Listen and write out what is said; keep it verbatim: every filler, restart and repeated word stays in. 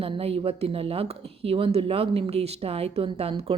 ನನ್ನ ಇವತ್ತಿನ ಲಾಗ್. ಈ ಒಂದು ಲಾಗ್ ನಿಮಗೆ ಇಷ್ಟ ಆಯಿತು ಅಂತ ಅಂದ್ಕೊಂಡು.